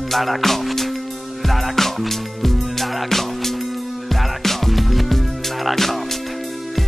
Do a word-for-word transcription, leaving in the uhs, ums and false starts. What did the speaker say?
Lara Croft, Lara Croft, Lara Croft, Lara Croft, Lara Croft.